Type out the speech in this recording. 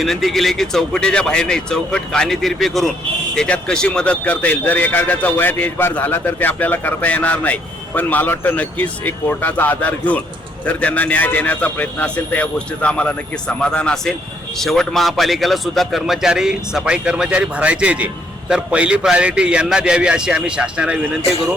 विनंती केली की चौकटीच्या बाहेर नाही, चौकट कानी तिरपी करून त्याच्यात कशी मदत करता येईल. जर एखाद्याचा वयात एजबार झाला तर ते आपल्याला करता येणार नाही, पण मला वाटतं नक्कीच एक कोर्टाचा आधार घेऊन जर त्यांना न्याय देण्याचा प्रयत्न असेल तर या गोष्टीचं आम्हाला नक्कीच समाधान असेल. शेवट महापालिकेला सुद्धा कर्मचारी, सफाई कर्मचारी भरायचे जे, तर पहिली प्रायोरिटी यांना द्यावी अशी आम्ही शासनाला विनंती करू.